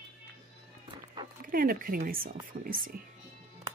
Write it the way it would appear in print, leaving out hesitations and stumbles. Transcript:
I'm gonna end up cutting myself. Let me see.